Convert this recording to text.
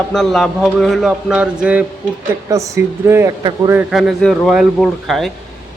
আপনার লাভ হবে হলো আপনার যে প্রত্যেকটা ছিদ্রে একটা করে এখানে যে রয়্যাল বোল্ট খায়।